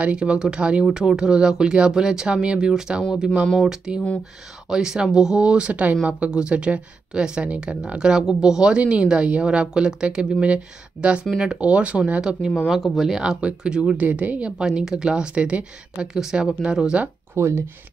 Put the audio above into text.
के वक्त उठा रही हूँ, उठो उठो रोज़ा खुल गया, आप बोले अच्छा मैं अभी उठता हूँ, अभी मामा उठती हूँ, और इस तरह बहुत सा टाइम आपका गुजर जाए, तो ऐसा नहीं करना। अगर आपको बहुत ही नींद आई है और आपको लगता है कि अभी मुझे 10 मिनट और सोना है, तो अपनी मम्मा को बोले आपको एक खजूर दे दें या पानी का ग्लास दे दें, ताकि उससे आप अपना रोज़ा खोल लें।